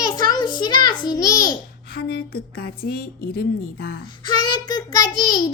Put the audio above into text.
성실하시니 하늘 끝까지 이릅니다. 하늘 끝까지.